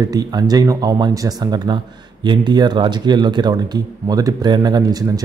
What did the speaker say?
అంజయ్యను అవమానించిన సంఘటన ఎన్టీఆర్ రాజకీయాల్లోకి రావడానికి మొదటి ప్రేరణగా నిలిచిందని.